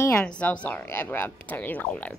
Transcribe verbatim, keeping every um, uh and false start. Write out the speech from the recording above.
I'm so sorry. I forgot.